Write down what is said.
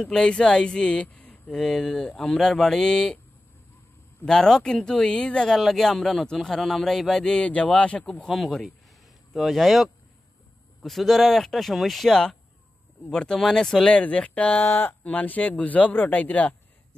প্লেসে আইছি, আমরার বাড়ি দারো, কিন্তু ই জাগার লাগি আমরা নতুন, কারণ আমরা ই বায়দি যাওয়া আসা খুব কম করি। তো যাই হোক, কচু ধরার একটা সমস্যা বর্তমানে চলের, যে একটা মানষে গুজব রটাইতরা।